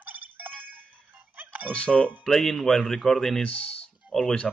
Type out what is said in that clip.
Also, playing while recording is always a